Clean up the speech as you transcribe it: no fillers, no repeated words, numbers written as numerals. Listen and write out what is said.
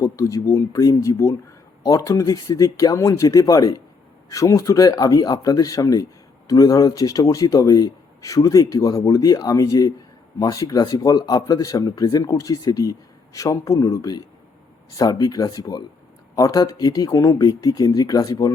দাম্পত্য জীবন, প্রেম জীবন, অর্থনৈতিক স্থিতি কেমন যেতে পারে, সমস্তটাই আমি আপনাদের সামনে তুলে ধরার চেষ্টা করছি। তবে শুরুতে একটি কথা বলে দিই, আমি যে মাসিক রাশিফল আপনাদের সামনে প্রেজেন্ট করছি সেটি সম্পূর্ণরূপে সার্বিক রাশিফল, অর্থাৎ এটি কোনো ব্যক্তিকেন্দ্রিক রাশিফল।